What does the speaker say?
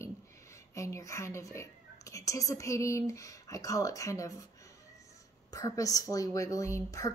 And you're kind of anticipating, I call it kind of purposefully wiggling.